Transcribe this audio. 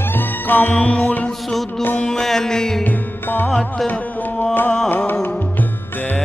කම්මුල් සුදු මැලි පාට පොවා.